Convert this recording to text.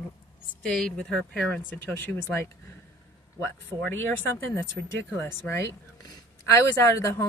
Stayed with her parents until she was like, what, 40 or something? That's ridiculous, right? I was out of the home.